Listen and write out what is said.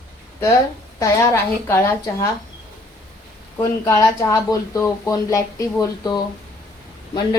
तर तयार आहे काळा चहा. कोण काळा चहा बोलतो, कोण ब्लॅक टी बोलतो. मंडळी.